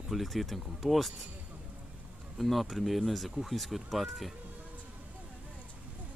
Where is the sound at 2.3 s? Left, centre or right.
Centre.